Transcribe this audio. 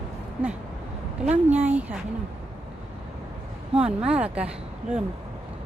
น่ะ กำลังใหญ่ค่ะพี่น้อง ฮ้อนมาแล้วก็เริ่ม